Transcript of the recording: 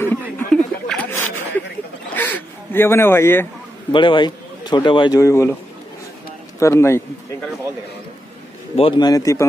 ये अपने भाई है, बड़े भाई छोटे भाई जो भी बोलो, पर नहीं बहुत मेहनती।